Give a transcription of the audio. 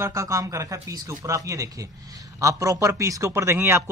का काम कर रखा है पीस के ऊपर। आप ये देखिए, आप प्रॉपर पीस के ऊपर देखेंगे आपको।